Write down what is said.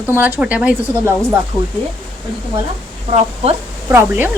तुम्हाला छोट्या बाईचं सुद्धा ब्लाऊज दाखवते, म्हणजे तुम्हाला प्रॉपर प्रॉब्लेम.